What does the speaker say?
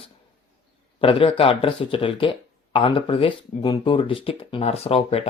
Brother యొక్క address వచ్చేటప్పటికి Andhra Pradesh, Guntur district, Narasaraopet.